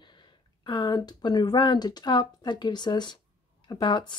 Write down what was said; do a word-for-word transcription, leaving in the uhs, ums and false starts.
And when we round it up, that gives us about